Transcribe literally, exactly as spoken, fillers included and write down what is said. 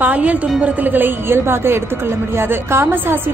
பாலியல் துன்புறுத்தல்களை இயல்பாக எடுத்துக்கொள்ள முடியாது. காமசாசி.